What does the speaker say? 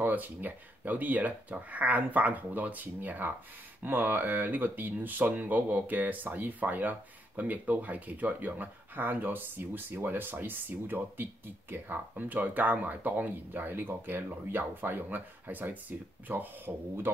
咗錢嘅，有啲嘢咧就慳翻好多錢嘅嚇。咁啊呢個電信嗰個嘅使費啦，咁亦都係其中一樣啦，慳咗少少或者使少咗啲啲嘅嚇。咁再加埋當然就係呢個嘅旅遊費用咧，係使少咗好多。